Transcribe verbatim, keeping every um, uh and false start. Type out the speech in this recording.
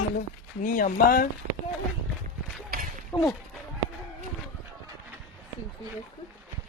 నీ అమ్మ. అమ్మో.